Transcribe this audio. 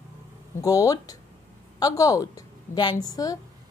Goat, a goat. Dancer.